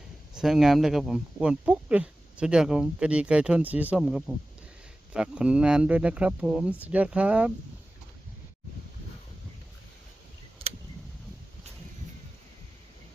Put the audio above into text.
สวยงามเลยครับผมอ้วนปุ๊กเลยสุดยอดครับผมกระดีไก่ชนสีส้มครับผม ฝากผลงานด้วยนะครับผมสุดยอดครับ